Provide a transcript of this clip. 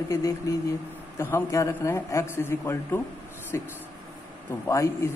के देख लीजिए। तो हम क्या रख रहे हैं, x is equal to 6, तो y is